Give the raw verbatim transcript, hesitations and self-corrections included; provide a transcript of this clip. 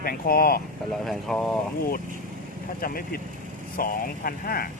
แผงคอ แปดร้อยแผงคอ วูดถ้าจำไม่ผิด สองพันห้า